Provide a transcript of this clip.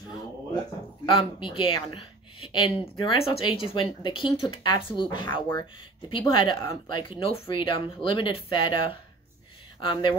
began. And the Renaissance age is when the king took absolute power. The people had like no freedom, limited feta. There